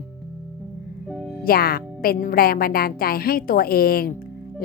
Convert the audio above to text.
อยากเป็นแรงบันดาลใจให้ตัวเอง